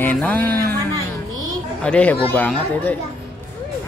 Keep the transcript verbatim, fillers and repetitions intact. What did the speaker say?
Nah, Mana ini? Ada heboh banget itu.